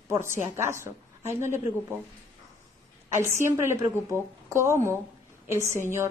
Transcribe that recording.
Por si acaso. A él no le preocupó. A él siempre le preocupó cómo el Señor.